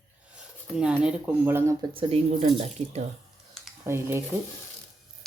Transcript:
ഞാനൊരു കുമ്പളങ്ങ പച്ചടിയും കൂടെ ഉണ്ടാക്കിട്ടോ. അപ്പം അതിലേക്ക്.